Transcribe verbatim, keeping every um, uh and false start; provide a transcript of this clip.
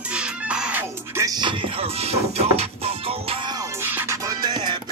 Ow, that shit hurt. So don't fuck around. But that happened.